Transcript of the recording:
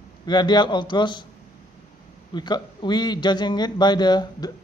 Radial Ultros, we judging it by the